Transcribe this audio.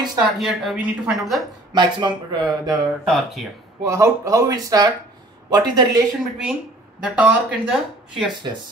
We start here, we need to find out the maximum the torque here. How we start? What is the relation between the torque and the shear stress?